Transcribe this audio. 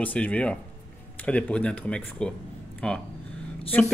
Vocês verem, ó. Cadê por dentro como é que ficou? Ó. Super.